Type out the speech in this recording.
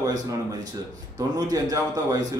വയസ്സിലാണ് മരിച്ചത്. 95-ാമത്തെ വയസ്സിൽ.